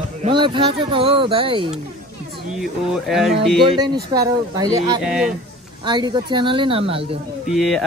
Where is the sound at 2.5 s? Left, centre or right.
Centre.